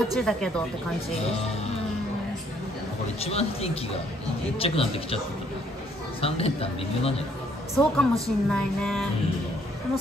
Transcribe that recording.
8だけどって感じ。これ一番人気が1着なんてきちゃってたら3連単微妙なんじゃない？そうかもしんないね。でも。